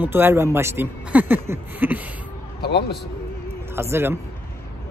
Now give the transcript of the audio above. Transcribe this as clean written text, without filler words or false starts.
Komutu ver, ben başlayayım. Tamam mısın? Hazırım.